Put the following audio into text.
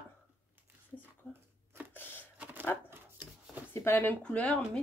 Ça, c'est quoi? Hop. C'est pas la même couleur, mais